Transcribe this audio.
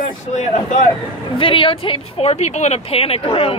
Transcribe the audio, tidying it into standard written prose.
Actually, I thought videotaped 4 people in a panic room.